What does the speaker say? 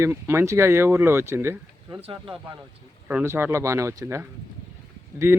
మంచిగా ఏ ఊర్లో వచ్చింది? రెండు చోట్ల బాగానే వచ్చింది. రెండు చోట్ల బాగానే వచ్చిందా? దీని.